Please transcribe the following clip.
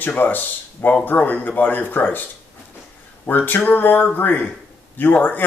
Of us while growing the body of Christ. Where two or more agree, you are